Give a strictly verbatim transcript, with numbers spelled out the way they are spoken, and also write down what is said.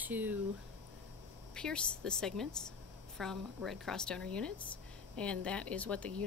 To pierce the segments from Red Cross donor units, and that is what the